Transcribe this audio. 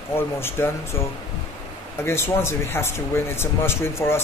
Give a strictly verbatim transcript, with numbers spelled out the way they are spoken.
Almost done. So against Swansea, we have to win. It's a must win for us.